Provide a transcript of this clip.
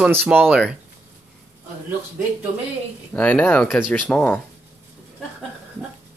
One's smaller. It looks big to me. I know, because you're small.